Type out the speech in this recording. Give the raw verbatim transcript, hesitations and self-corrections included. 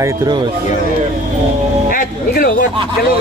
Ayo terus. Eh, iki lho kok.